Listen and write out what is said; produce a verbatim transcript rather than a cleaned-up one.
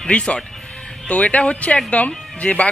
Resort. তো এটা হচ্ছে একদম যে।